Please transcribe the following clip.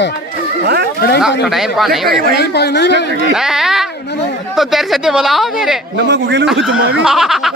ना, कढ़ाई पान नहीं भाई। तो तेरे से बुलाओ मेरे। नमक हो गया तुम्हारी।